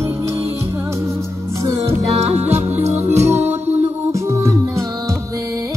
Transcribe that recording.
Thì thầm giờ đã gặp được một nụ hoa nở về.